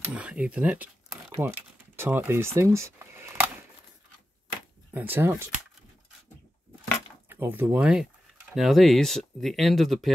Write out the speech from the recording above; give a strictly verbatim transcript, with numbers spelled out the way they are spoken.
Ethernet, quite tight these things. That's out of the way. Now these, the end of the P